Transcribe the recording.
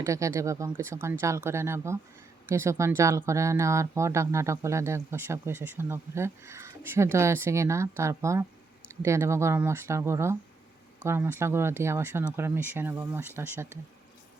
ঢেকে দেবো এবং কিছুক্ষণ জাল করে নেব। কিছুক্ষণ জাল করে নেওয়ার পর ঢাকনাটা খুলে দেখবো সব কিছু সুন্দর করে সেদ্ধ হয়েছে কিনা। তারপর দিয়ে দেবো গরম মশলার গুঁড়ো। গরম মশলা গুঁড়ো দিয়ে আবার সুন্দর করে মিশিয়ে নেবো মশলার সাথে।